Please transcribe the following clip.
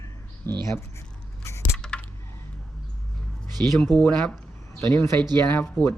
นี่ครับ สีชมพูนะครับ ตัวนี้เป็นไฟเกียร์นะครับ พูด